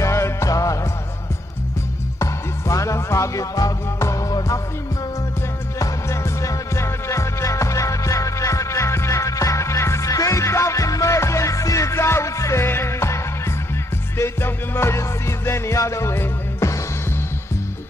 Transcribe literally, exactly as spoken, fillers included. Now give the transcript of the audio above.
Your choice. This one foggy, foggy road of emergency. State of emergencies, I would say. State of emergencies any other way.